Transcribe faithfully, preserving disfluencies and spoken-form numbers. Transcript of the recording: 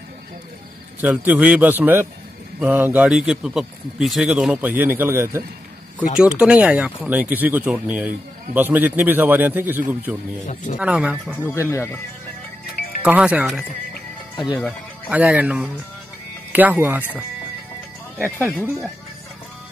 चलती हुई बस में गाड़ी के पीछे के दोनों पहिए निकल गए थे। कोई चोट तो नहीं आई आपको? नहीं, किसी को चोट नहीं आई। बस में जितनी भी सवारियां थी किसी को भी चोट नहीं आई। क्या नाम है आपका? लोकेन्द्र यादव। कहाँ से आ रहे थे? अजयगढ़। अजयगढ़ नंबर। क्या हुआ हादसा? एक्सल टूट गया।